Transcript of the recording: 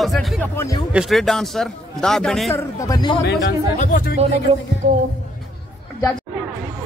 Presenting upon you street dancer the Bunny. The Bunny. दोनों group को।